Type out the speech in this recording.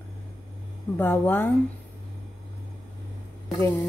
Bawang. Lagay na.